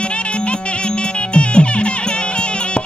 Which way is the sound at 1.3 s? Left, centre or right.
Left.